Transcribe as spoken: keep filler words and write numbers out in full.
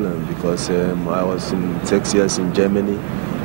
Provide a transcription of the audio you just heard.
Because um, I was in six years in Germany.